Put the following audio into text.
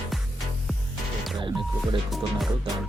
ప్రయాణికులు కూడా ఎక్కుతున్నారు. దాంట్లో.